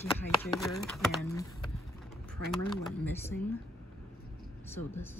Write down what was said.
Dehydrator and primer went missing. So this